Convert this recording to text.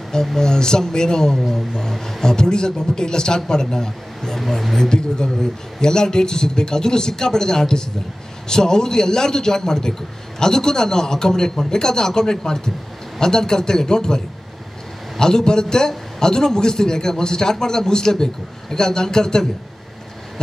Some ಏನೋ producer ಬಂದ್ಬಿಟ್ಟು ಇಲ್ಲ ಸ್ಟಾರ್ಟ್ ಮಾಡೋಣ, ಎಲ್ಲ ಡೇಟ್ಸು ಸಿಗಬೇಕು, ಅದನ್ನು ಸಿಕ್ಕಾಪಟ್ಟೆ ಜನ ಆರ್ಟಿಸ್ಟ್ ಇದ್ದಾರೆ. ಸೊ ಅವ್ರದ್ದು ಎಲ್ಲರದ್ದು ಜಾಯಿನ್ ಮಾಡಬೇಕು, ಅದಕ್ಕೂ ನಾನು ಅಕಾಮಿಡೇಟ್ ಮಾಡಬೇಕು, ಅದನ್ನ ಅಕಾಮಿಡೇಟ್ ಮಾಡ್ತೀನಿ, ಅದು ನನ್ನ ಕರ್ತವ್ಯ, don't worry. ಅದು ಬರುತ್ತೆ, ಅದನ್ನು ಮುಗಿಸ್ತೀವಿ. ಯಾಕಂದ್ರೆ ಒಂದು ಸ್ಟಾರ್ಟ್ ಮಾಡಿದಾಗ ಮುಗಿಸ್ಲೇಬೇಕು, ಯಾಕಂದ್ರೆ ಅದು ನನ್ನ ಕರ್ತವ್ಯ.